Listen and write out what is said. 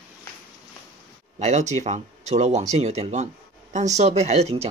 来到机房，除了网线有点乱，但设备还是挺讲。